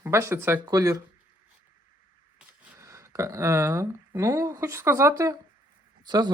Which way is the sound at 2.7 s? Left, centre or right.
Centre.